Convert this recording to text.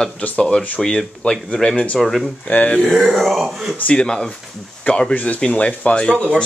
I just thought I'd show you like the remnants of our room. Yeah. See the amount of garbage that's been left by. It's probably worse.